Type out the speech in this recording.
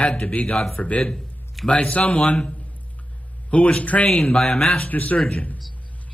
Had to be, God forbid, by someone who was trained by a master surgeon.